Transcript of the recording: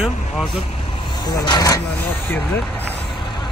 Hozir bular odamlarni olib keldi.